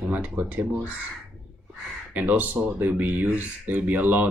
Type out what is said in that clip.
Mathematical tables, and also they will be allowed.